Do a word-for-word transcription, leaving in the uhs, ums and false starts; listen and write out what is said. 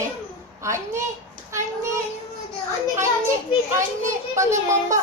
Anne, anne, Anne, gerçek video çekebilir anne, bana miyiz? mama.